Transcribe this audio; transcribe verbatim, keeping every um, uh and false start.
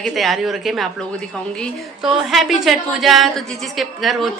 की तैयारी हो रखी है, मैं आप लोगों को दिखाऊंगी। तो हैप्पी छठ पूजा। तो जिस जिसके घर होती।